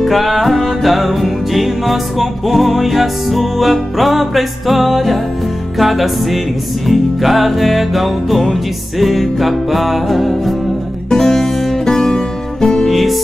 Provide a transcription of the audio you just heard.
Cada um de nós compõe a sua própria história. Cada ser em si carrega o dom de ser capaz. E